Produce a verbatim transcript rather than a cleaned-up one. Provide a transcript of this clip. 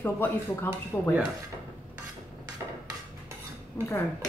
Feel what you feel comfortable with. Yeah. Okay.